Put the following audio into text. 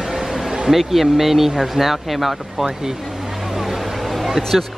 Mickey and Minnie has now came out to play. It's just